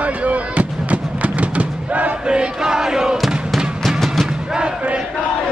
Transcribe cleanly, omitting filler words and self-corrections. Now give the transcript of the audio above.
Tayo.